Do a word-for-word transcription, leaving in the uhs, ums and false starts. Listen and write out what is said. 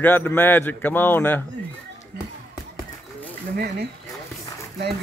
Got the magic. Come on now. Lami ni. Lain.